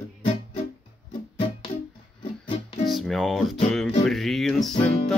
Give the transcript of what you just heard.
С мертвым принцем.